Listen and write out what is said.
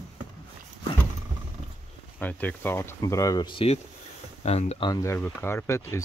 I take out driver seat, and under the carpet is